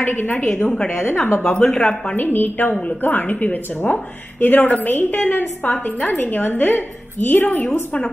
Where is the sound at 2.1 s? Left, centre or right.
Left.